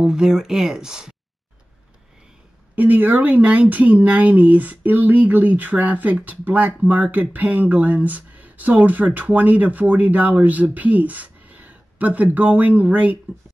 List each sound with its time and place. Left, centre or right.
0.0 s speech: centre
2.7 s speech: right